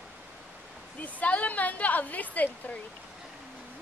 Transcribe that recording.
The salamander of this century.